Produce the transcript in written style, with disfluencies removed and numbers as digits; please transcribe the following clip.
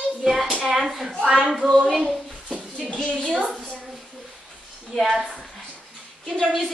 Yeah, and I'm going to give you, yes, Kindermusik.